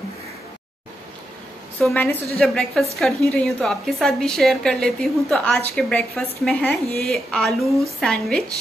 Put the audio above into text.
सो मैंने सोचा जब ब्रेकफास्ट कर ही रही हूँ तो आपके साथ भी शेयर कर लेती हूँ। तो आज के ब्रेकफास्ट में है ये आलू सैंडविच।